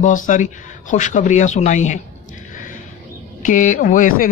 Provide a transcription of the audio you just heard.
बहुत सारी खुशखबरियाँ सुनाई हैं कि वो ऐसे।